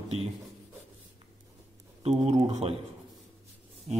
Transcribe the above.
T 2 root 5।